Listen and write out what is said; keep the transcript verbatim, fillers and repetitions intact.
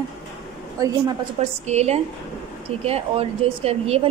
और ये हमारे पास ऊपर स्केल है, ठीक है। और जो इसका ये वाली।